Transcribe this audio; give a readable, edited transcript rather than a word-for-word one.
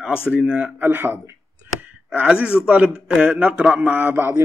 عصرنا الحاضر. عزيزي الطالب، نقرأ مع بعضنا.